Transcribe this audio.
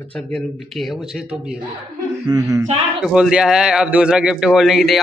सब बिके है वो से तो भी है। खोल दिया है, अब दूसरा गिफ्ट खोलने की।